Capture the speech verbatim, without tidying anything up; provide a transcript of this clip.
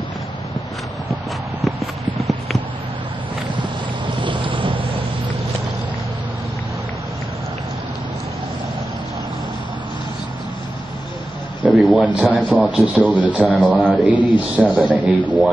There'll be one time fault just over the time allowed, eighty-seven eight one.